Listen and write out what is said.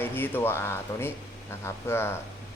ที่ตัว R ตัวนี้นะครับ เพื่อ